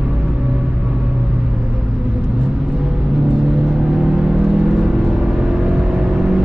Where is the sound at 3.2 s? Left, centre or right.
Centre.